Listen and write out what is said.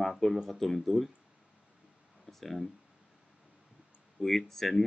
مع كل خطوة من دول مثلا wait ثانية.